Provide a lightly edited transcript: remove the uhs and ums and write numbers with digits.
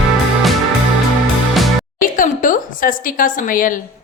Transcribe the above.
Welcome to Sastika சமையல்.